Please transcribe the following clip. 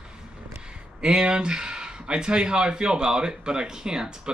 And I tell you how I feel about it, but I can't. But